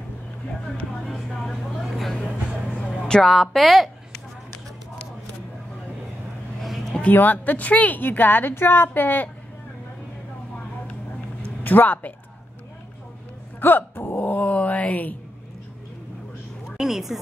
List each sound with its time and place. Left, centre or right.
1.0 s speech: centre
2.8 s a sound: centre
3.3 s a woman's voice: centre
6.6 s a sound: centre
7.1 s a woman's voice: left
11.4 s speech: left
13.6 s a woman's voice: left
16.7 s speech: centre